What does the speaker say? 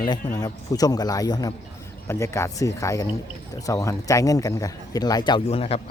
เลยนะครับ ผู้ชมก็หลายอยู่นะครับ บรรยากาศซื้อขายกันเสาหันจ่ายเงินกันก็เห็นหลายเจ้าอยู่นะครับ